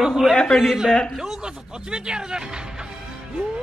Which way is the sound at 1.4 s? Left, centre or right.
Right.